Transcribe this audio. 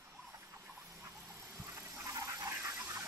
(no speech)